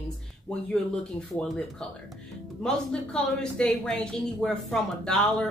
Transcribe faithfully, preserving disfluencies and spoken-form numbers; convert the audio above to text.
When you're looking for a lip color. Most lip colors, they range anywhere from a dollar.